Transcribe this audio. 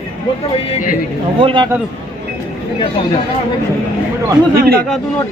बोल काका तू. तू सांग काका, तू.